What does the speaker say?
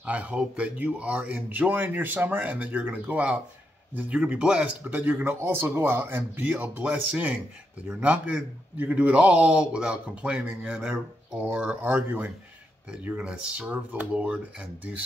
I hope that you are enjoying your summer and that you're going to go out, that you're going to be blessed, but that you're going to also go out and be a blessing, that you're not going to, you can do it all without complaining and or arguing, that you're going to serve the Lord and do